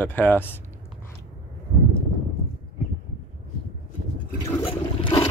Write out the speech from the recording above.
Pass.